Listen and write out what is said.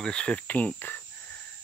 August 15th.